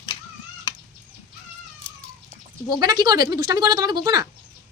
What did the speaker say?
বকবে না কি করবে? তুমি দুষ্টামি করবে, তোমাকে বকবো না?